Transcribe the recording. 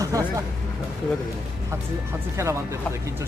というわけでね、初キャラバンということで緊張。